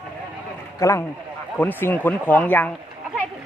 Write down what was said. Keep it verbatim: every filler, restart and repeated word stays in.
กำลังขนสิ่งขนของอย่าง